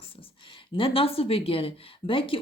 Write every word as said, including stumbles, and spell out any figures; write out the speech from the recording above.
Ne nasıl bir geri? Belki.